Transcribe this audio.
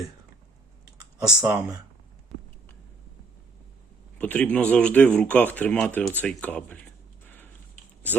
А саме, потрібно завжди в руках тримати оцей кабель.